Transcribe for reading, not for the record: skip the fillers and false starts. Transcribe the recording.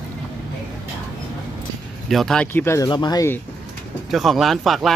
เดี๋ยวท้ายคลิปแล้วเดี๋ยวเรามาให้ เจ้าของร้านฝากร้าน